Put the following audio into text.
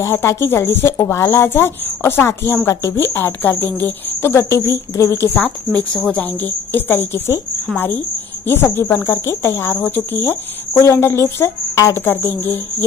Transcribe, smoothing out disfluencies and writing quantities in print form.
है ताकि जल्दी से उबाल आ जाए और साथ ही हम गट्टे भी ऐड कर देंगे तो गट्टे भी ग्रेवी के साथ मिक्स हो जाएंगे। इस तरीके से हमारी ये सब्जी बन करके तैयार हो चुकी है। Coriander leaves add कर देंगे। ये।